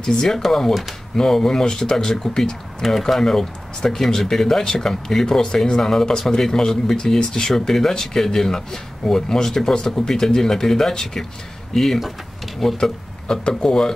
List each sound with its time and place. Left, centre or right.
0.0 s speech: centre